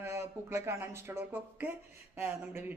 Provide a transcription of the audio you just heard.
പൂക്കളെ കാണാൻ ഇഷ്ടമുള്ളവർക്കൊക്കെ നമ്മുടെ വീട്.